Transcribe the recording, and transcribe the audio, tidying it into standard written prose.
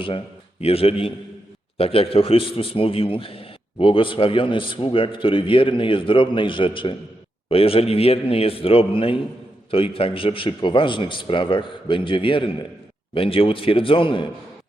Że jeżeli, tak jak to Chrystus mówił, błogosławiony sługa, który wierny jest drobnej rzeczy, bo jeżeli wierny jest drobnej, to i także przy poważnych sprawach będzie wierny, będzie utwierdzony.